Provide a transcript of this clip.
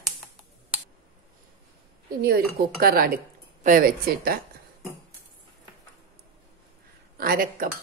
ഇനി ഒരു കുക്കർ അടുപ്പ് വെച്ചിട്ട് അരക്കപ്പ്.